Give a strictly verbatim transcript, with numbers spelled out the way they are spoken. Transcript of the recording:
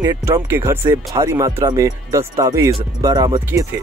ने ट्रंप के घर से भारी मात्रा में दस्तावेज बरामद किए थे।